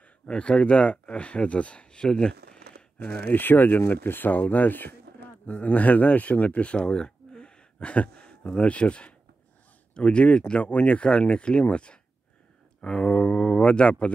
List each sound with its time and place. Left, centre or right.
0.3 s speech: left
3.1 s speech: left
3.3 s speech: left
5.5 s speech: left